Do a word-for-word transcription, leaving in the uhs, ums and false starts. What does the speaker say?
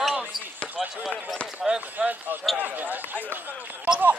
Watch it, watch it, watch it. Turn, turn. Oh, turn.